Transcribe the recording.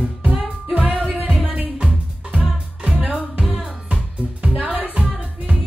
Do I owe you any money? No? Dollars?